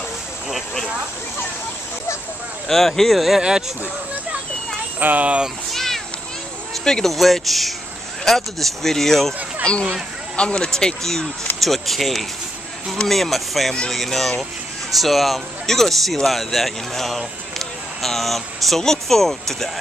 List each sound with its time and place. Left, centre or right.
2.7 s speech: centre
5.0 s speech: right
5.7 s children playing: centre
6.7 s speech: centre
9.7 s speech: left